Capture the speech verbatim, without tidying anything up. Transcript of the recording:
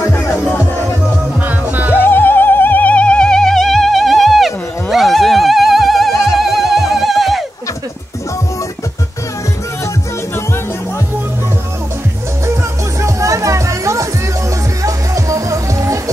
Omwanze eno.